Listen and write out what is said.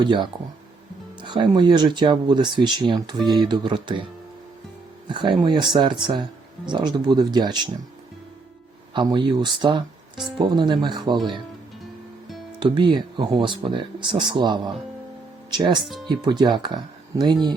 Подяку. Нехай моє життя буде свідченням Твоєї доброти. Нехай моє серце завжди буде вдячним, а мої уста сповненими хвали. Тобі, Господи, вся слава, честь і подяка нині.